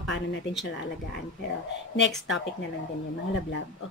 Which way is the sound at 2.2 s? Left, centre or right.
Left.